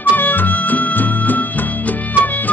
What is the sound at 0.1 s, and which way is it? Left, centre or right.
Music, left.